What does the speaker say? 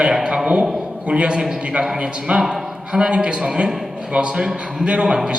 약하고 골리앗의 무기가 강했지만 하나님께서는 그것을 반대로 만드셨습니다.